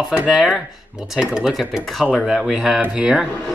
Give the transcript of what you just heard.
Off of there. We'll take a look at the color that we have here.